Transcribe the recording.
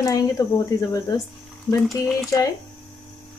बनाएंगे तो बहुत ही ज़बरदस्त बनती है ये चाय।